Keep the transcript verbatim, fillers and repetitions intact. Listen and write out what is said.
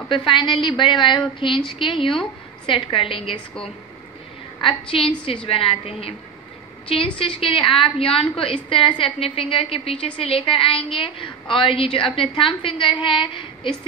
और फिर फाइनली बड़े वाले को खींच के यूँ सेट कर लेंगे इसको। अब चेन स्टिच बनाते हैं। चेन स्टिच के लिए आप यार्न को इस तरह से अपने फिंगर के पीछे से लेकर आएंगे और ये जो अपने थंब फिंगर है इस।